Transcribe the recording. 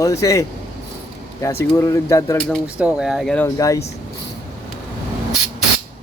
Dulce. Kaya siguro nagdadrag ng gusto. Kaya gano'n, guys.